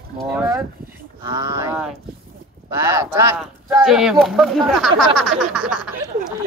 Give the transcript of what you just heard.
1, 2, 3, chạy. Chìm.